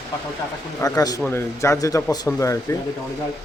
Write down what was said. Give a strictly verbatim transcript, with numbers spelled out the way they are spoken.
পাশাপাশি আকাশমণি। আকাশমণি, যার যেটা পছন্দ আর কি। যেটা অরিজিনাল।